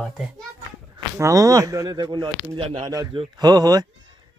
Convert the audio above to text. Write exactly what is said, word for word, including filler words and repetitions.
बात है मामू। हो हो।